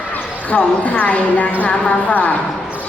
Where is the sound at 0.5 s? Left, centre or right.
Left.